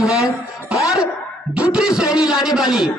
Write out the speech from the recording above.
है और दूसरी श्रेणी लाने वाली।